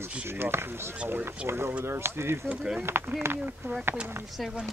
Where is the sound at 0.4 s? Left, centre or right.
Right.